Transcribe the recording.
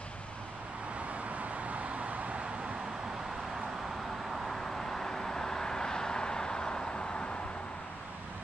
(no speech)